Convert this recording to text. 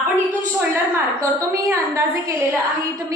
आपण इथून shoulder mark करतो. मी हे अंदाजे केलेलं आहे. इथं मी.